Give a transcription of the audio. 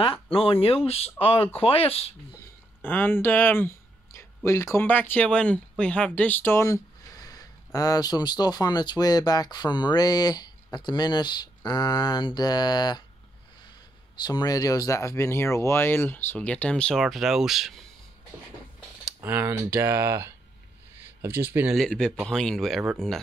That, no news, all quiet, and we'll come back to you when we have this done. Some stuff on its way back from Ray at the minute, and some radios that have been here a while, so we'll get them sorted out. And I've just been a little bit behind with everything that